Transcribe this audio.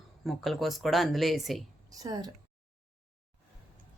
ముక్కలు కోసి కూడా అందులో వేసేయి. సరే.